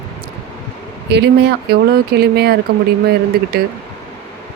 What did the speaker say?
எளிமையாக, எவ்வளோக்கு எளிமையாக இருக்க முடியுமோ இருந்துக்கிட்டு.